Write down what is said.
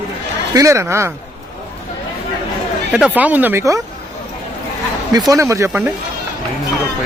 పీలేరేనా? అయితే ఫామ్ ఉందా మీకు? మీ ఫోన్ నెంబర్ చెప్పండి. 905.